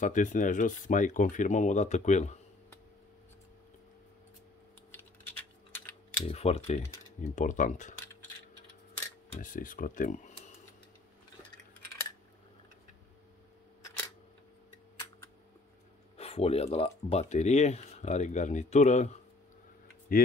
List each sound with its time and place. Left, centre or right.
0.0 s speech: left
4.9 s typing: centre
6.2 s speech: left
9.3 s speech: left
16.2 s speech: left